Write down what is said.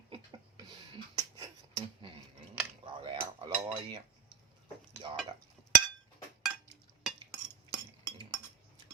อื้อหือรอแล้วอร่อยอ่ะ ยอดอ่ะ